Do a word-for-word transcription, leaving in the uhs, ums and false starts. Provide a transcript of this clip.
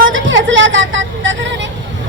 रोज ठेचल्या जातात दगडाने.